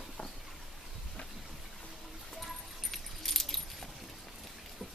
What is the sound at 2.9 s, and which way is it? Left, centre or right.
Keys jangling, centre.